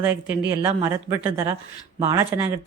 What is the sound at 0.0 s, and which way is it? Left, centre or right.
Speech, centre.